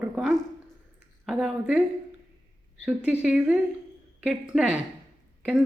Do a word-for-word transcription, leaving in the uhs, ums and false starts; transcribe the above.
இருக்கோம். அதாவது சுத்தி செய்து கெட்டின.